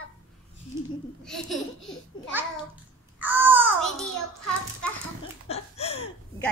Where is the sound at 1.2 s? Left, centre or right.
Centre.